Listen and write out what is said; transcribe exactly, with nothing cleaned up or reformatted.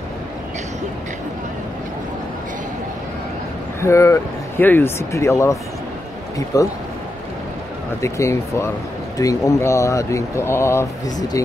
Here, here you see pretty a lot of people. Uh, they came for doing Umrah, doing Tawaf, visiting.